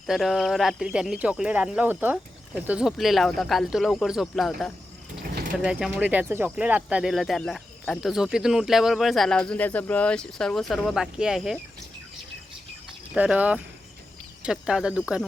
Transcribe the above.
तर रात्री त्यांनी चॉकलेट आणलं होतं, तर तो झोपलेला होता. काल तो लवकर झोपला होता, तर त्याच्यामुळे त्याचं चॉकलेट आत्ता दिलं त्याला. आणि तो झोपेतून उठल्याबरोबर झाला. अजून त्याचा ब्रश सर्व सर्व बाकी आहे. तर शकता आता दुकान.